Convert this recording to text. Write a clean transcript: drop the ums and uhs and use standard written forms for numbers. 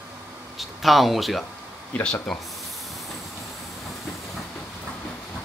ちょっとターン王子がいらっしゃってます。